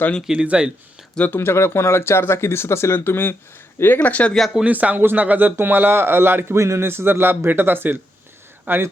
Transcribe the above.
केली जाईल. जर तुमच्याकडे कोणाला चार चाकी दिसत असेल आणि तुम्ही एक लक्षात घ्या, कोणी सांगूच नका. जर तुम्हाला लाडकी बहीण योजनेचा जर लाभ भेटत असेल आणि